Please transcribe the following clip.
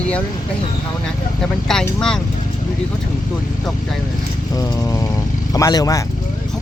เลี้ยวแล้วหนูก็เห็นเขานะ แต่มันไกลมากอยู่ดีเขาถึงตัวหนูตกใจเลยนะ เออเขามาเร็วมาก เขา